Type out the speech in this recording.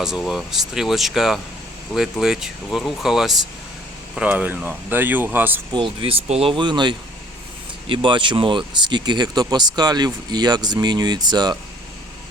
Стрілочка ледь-ледь ворухалась. Правильно. Даю газ в пол 2,5 і бачимо, скільки гектопаскалів і як змінюється.